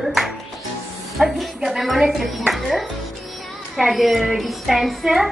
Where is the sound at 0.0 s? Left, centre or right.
Centre.